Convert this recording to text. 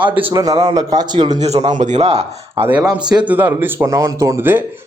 Heart டிஸ்கில் நல்ல நல்ல காட்சிகள் இருந்துச்சுன்னு சொன்னாங்க பார்த்தீங்களா, அதையெல்லாம் சேர்த்து தான் ரிலீஸ் பண்ணாங்கன்னு தோணுது.